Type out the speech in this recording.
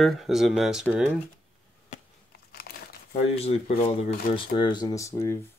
Is a Masquerain. I usually put all the reverse rares in the sleeve.